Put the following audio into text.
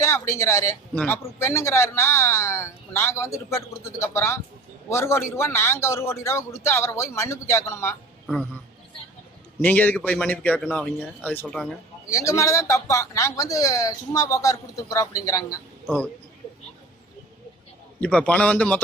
அப்படிங்கிறாரு. அப்புறம் பெண்ணுங்கிறாருன்னா நாங்க வந்து ரிப்போர்ட் கொடுத்ததுக்கு அப்புறம் 1 கோடி ரூபா, நாங்க 1 கோடி ரூபா கொடுத்து அவரை போய் மன்னிப்பு கேட்கணுமா? நீங்கள் எதுக்கு போய் மன்னிப்பு கேட்கணும்? அவங்க அது சொல்கிறாங்க. எங்க மேலதான் தப்பா, நாங்க வந்து சும்மா புகார் கொடுத்துருக்குறோம் அப்படிங்கிறாங்க. ஓ, இப்போ பணம் வந்து மொத்தம்.